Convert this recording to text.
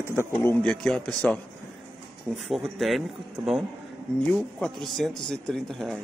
Da Columbia aqui, ó, pessoal, com forro térmico, tá bom? R$ 1.430.